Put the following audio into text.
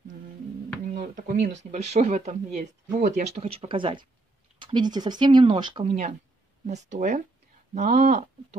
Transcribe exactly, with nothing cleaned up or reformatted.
Немного, такой минус небольшой в этом есть. Вот я что хочу показать. Видите, совсем немножко у меня настоя на